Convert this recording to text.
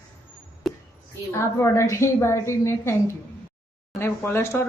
આ product E બાયોટિકને thank you. અને cholesterol.